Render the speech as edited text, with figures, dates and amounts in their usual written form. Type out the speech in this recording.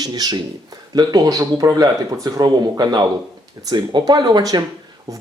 Шині. Для того, щоб управляти по цифровому каналу цим опалювачем, в